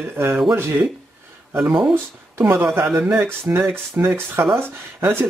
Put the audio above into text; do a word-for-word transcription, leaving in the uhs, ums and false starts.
وجهي الماوس، ثم اضغط على next next next. خلاص.